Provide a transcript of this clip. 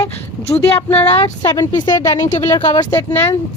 যদি আপনারা 7 পিসের ডাইনিং টেবিলের কভার সেট নেন,